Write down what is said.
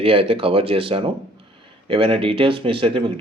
Area అయితే cover చేశాను. ఏమైనా డీటెయిల్స్ మిస్ అయితే మీకు.